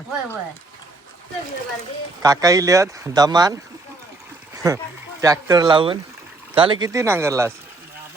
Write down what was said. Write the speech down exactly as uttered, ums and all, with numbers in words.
होय होय. काका इलियत दमान ट्रॅक्टर लावून. चाले किती नांगरलास?